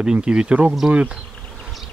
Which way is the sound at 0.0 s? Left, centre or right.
Centre.